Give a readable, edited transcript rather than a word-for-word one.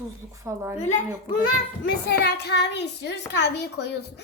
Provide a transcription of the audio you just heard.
Tuzluk falan. Böyle Yok, burada bunlar mesela kahve istiyoruz, kahveyi koyuyorsun.